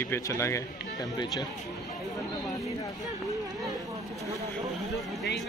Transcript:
पे चला गया टेम्परेचर।